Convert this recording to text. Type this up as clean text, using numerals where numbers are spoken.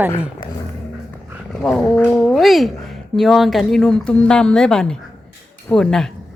บัดนี้ โอ้ย ย่องกันอีหนุ่มตุ้มตำเลยบัดนี้ พู้นน่ะ